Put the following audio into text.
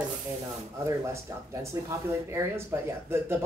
In other less densely populated areas, but yeah, the